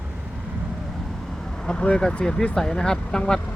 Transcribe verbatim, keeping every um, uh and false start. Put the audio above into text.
อำเภอเกษตรวิสัยนะครับ จังหวัด